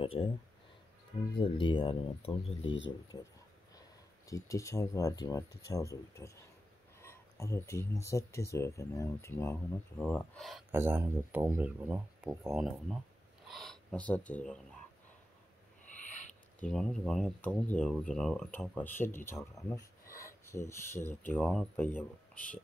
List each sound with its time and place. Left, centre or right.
0.0 s speech: left
1.4 s speech: centre
16.0 s a sound: left
16.7 s speech: centre